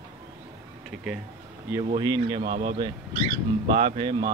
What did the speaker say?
ठीक है, ये वही इनके माँ बाप है, बाप है, माँ।